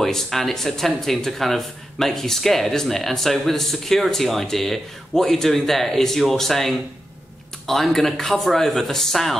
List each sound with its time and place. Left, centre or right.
0.0 s speech: centre